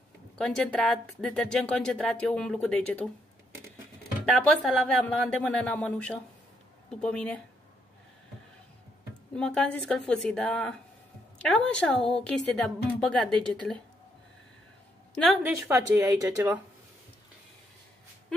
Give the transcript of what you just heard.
Concentrat, detergent concentrat, eu umblu cu degetul. Dar pe ăsta l-aveam la îndemână, n-am mănușă după mine. Numai că am zis că-l fusi, dar am așa o chestie de a băga degetele. Da? Deci face aici ceva.